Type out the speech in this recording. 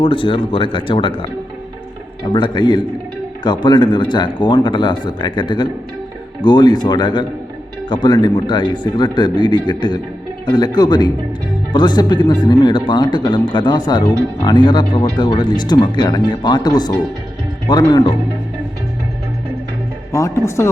ചേർന്ന് കുറേ കച്ചവടക്കാർ. അവരുടെ കയ്യിൽ കപ്പലണ്ടി നിറച്ച കോൺ കടലാസ് പാക്കറ്റുകൾ, ഗോലി സോഡകൾ, കപ്പലണ്ടി മുട്ടായി, സിഗരറ്റ്, ബീഡി കെട്ടുകൾ. അതിലൊക്കെ ഉപരി പ്രദർശിപ്പിക്കുന്ന സിനിമയുടെ പാട്ടുകളും കഥാസാരവും അണിയറ പ്രവർത്തകരുടെ ലിസ്റ്റുമൊക്കെ അടങ്ങിയ പാട്ടുപുസ്തകവും. ഓർമ്മയുണ്ടോ? പാട്ടുപുസ്തകം?